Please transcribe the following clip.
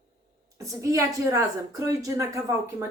Zwijacie razem, kroicie na kawałki.